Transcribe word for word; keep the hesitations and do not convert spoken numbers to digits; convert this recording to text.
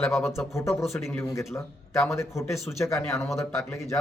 बाबतचं खोटं प्रोसिडिंग लिहून घेतलं. त्यामध्ये खोटे सूचक आणि अनुमोदक टाकले की ज्या.